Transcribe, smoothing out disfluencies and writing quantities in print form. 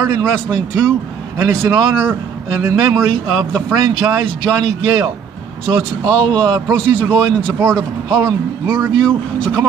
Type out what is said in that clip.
In Wrestling 2, and it's in honor and in memory of the franchise Johnny Gale. So it's all proceeds are going in support of Holland Blue Review. So come